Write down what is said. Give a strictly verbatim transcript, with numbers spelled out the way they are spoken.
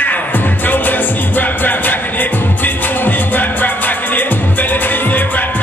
L S C rap, rap, racking it. Big booty, rap, rap, racking it. Belly rap.